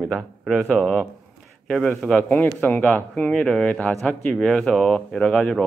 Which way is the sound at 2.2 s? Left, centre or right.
Left.